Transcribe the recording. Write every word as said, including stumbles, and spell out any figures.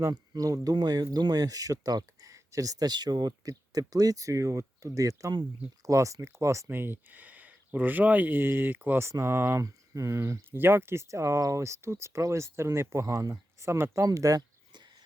Ну, думаю, думаю, що так. Через те, що от під теплицею, от туди, там класний, класний урожай і класна м, якість, а ось тут з правої сторони погана. Саме там, де.